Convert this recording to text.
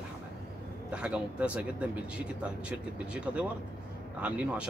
الحمام. ده حاجة ممتازة جدا، بلجيكا بتاع شركة بلجيكا ديوارد عاملينه عشان.